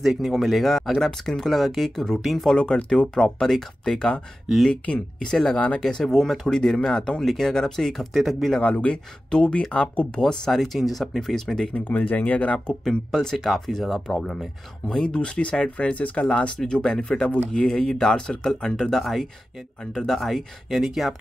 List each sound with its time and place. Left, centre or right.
0.0 s speech: centre
2.5 s speech: centre
4.5 s speech: centre
5.2 s speech: centre
8.1 s speech: centre
8.5 s speech: left
10.2 s speech: centre
12.1 s speech: left; by 14.1 s centre
14.1 s speech: centre
18.9 s speech: centre